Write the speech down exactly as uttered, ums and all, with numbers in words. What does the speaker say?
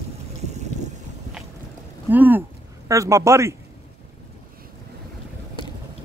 Ooh, there's my buddy.